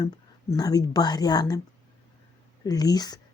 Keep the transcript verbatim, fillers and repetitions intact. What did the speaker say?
навіть багряним. Ліс.